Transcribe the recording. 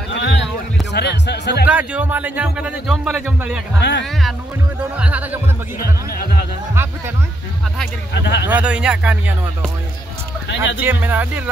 ᱱᱚᱝᱠᱟ ᱡᱚᱢᱟᱜ ᱞᱮ ᱧᱟᱢ ᱠᱟᱫᱟ ᱡᱮ ᱡᱚᱢ ᱵᱟᱞᱮ ᱡᱚᱢ ᱫᱟᱲᱮᱭᱟᱜ ᱠᱟᱱᱟ᱾ ᱦᱮᱸ, ᱟᱨ ᱱᱩᱭ ᱫᱚ ᱟᱫᱷᱟ ᱟᱫᱷᱟ ᱡᱚᱢ ᱠᱟᱛᱮ ᱵᱟᱹᱜᱤ ᱠᱟᱫᱟ᱾ ᱟᱫᱷᱟ ᱟᱫᱷᱟ᱾ ᱦᱟᱯ ᱠᱟᱛᱮ ᱱᱚᱜᱼᱚᱭ ᱟᱫᱷᱟ ᱜᱮ᱾ ᱟᱫᱷᱟ᱾ ᱱᱚᱣᱟ ᱫᱚ ᱤᱧᱟᱹᱜ ᱠᱟᱱ ᱜᱮᱭᱟ, ᱱᱚᱣᱟ ᱫᱚ᱾ ᱱᱚᱜᱼᱚᱭ᱾ ᱟᱨ ᱪᱮᱫ ᱮᱢ ᱢᱮᱱᱟ, ᱟᱹᱰᱤ।